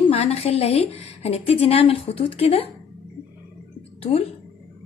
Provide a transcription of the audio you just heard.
معانا خله اهي، هنبتدي نعمل خطوط كده بالطول.